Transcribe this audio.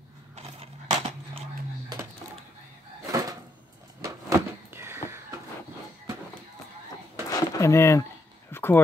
And then, of course,